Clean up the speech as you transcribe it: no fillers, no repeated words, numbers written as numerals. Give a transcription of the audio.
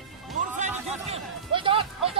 ボールサイド気をつけ。